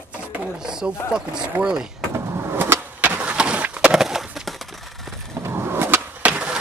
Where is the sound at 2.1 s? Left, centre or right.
Right.